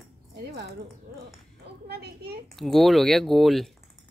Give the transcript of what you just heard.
अरे वाह, रोकना देखिए। गोल हो गया गोल।